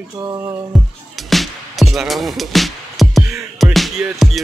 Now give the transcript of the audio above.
We're here at.